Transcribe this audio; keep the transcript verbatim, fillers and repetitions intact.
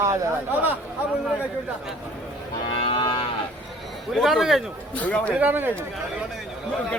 ഉദ്ഘാടനം കഴിഞ്ഞു, ഉദ്ഘാടനം കഴിഞ്ഞു.